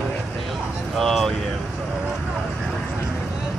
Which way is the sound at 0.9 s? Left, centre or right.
Centre.